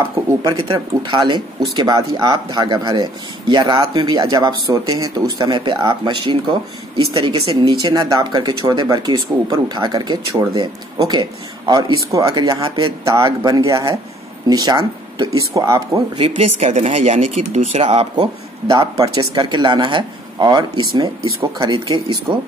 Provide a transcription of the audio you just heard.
आपको ऊपर की तरफ उठा लें, उसके बाद ही आप धागा भरें। या रात में भी जब आप सोते हैं तो उस समय पे आप मशीन को इस तरीके से नीचे ना दाब करके छोड़ दें, बल्कि इसको ऊपर उठा करके छोड़ दें। ओके, और इसको अगर यहाँ पे दाग बन गया है निशान, तो इसको आपको रिप्लेस कर देना है, यानी कि दूसरा आपको दाब परचेस करके लाना है और इसमें इसको खरीद के इसको।